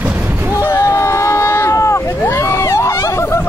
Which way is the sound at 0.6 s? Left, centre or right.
Left.